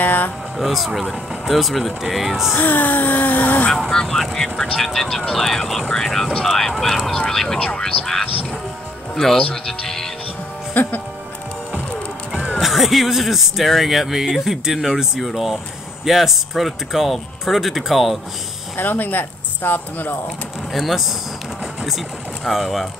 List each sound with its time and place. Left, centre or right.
0.0 s a sound: left
0.6 s speech: centre
2.5 s speech: left
3.9 s speech: centre
7.8 s speech: centre
10.7 s speech: left
12.5 s speech: centre
18.8 s speech: left
20.7 s speech: centre
22.4 s speech: centre